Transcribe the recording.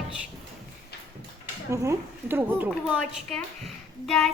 Угу. Другу, У другу. квочки.